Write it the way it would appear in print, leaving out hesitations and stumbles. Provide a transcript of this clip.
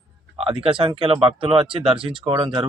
అధిక సంఖ్యలో భక్తులు వచ్చి దర్శించుకోవడం జరుగుతుంది.